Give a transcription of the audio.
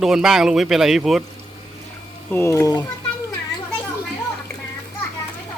โดนบ้างลูกไม่เป็นไรพี่พุทธ โอ้ ตั้งน้ำได้ฉี่อาบน้ำด้วย